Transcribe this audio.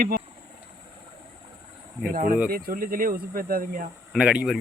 புழுவை சொல்லி சொல்லி உசுப்பேத்தாதீங்க. அண்ணா கடிக்க பாருங்க.